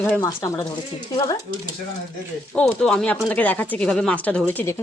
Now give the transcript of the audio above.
কীভাবে মাছটা আমরা ধরেছি, কীভাবে ও তো আমি আপনাদেরকে দেখাচ্ছি কীভাবে মাছটা ধরেছি। দেখুন।